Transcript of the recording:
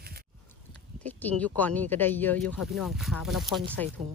ที่จริงอยู่ก่อนนี่ก็ได้เยอะอยู่ค่ะพี่น้องค่ะ วรพรใส่ถุง